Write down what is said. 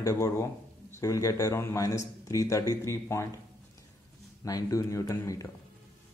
About 1, so you will get around minus 333.92 Newton meter.